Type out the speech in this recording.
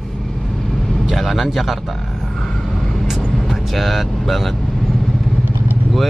Jalanan Jakarta macet banget. Gue